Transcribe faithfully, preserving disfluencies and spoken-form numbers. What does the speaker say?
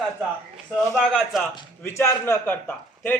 सहभागाचा विचार न करता थेट.